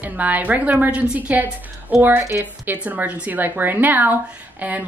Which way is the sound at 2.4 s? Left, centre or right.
Right.